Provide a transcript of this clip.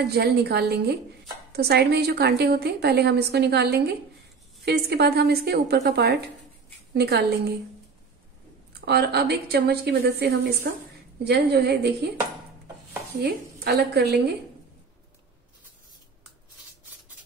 Jail निकाल लेंगे। तो साइड में ये जो कांटे होते हैं पहले हम इसको निकाल लेंगे, फिर इसके बाद हम इसके ऊपर का पार्ट निकाल लेंगे। और अब एक चम्मच की मदद से हम इसका जेल जो है देखिए ये अलग कर लेंगे।